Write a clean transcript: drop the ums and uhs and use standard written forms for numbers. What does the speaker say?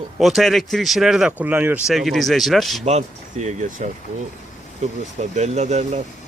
Oto elektrikçileri de kullanıyor sevgili izleyiciler. Bant diye geçer bu. Kıbrıs'ta della derler.